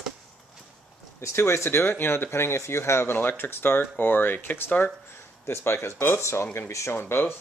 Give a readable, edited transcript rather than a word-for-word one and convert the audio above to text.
There's two ways to do it, you know, depending if you have an electric start or a kickstart. This bike has both, so I'm going to be showing both.